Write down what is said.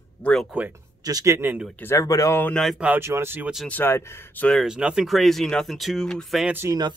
Real quick. Just getting into it, because everybody, oh, knife pouch, you want to see what's inside. So there is nothing crazy, nothing too fancy, nothing.